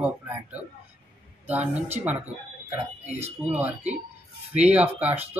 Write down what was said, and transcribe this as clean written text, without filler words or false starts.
Plant దాని నుంచి మనకు ఇక్కడ ఈ స్కూల్ వారికి ఫ్రీ ఆఫ్ కాస్ట్తో.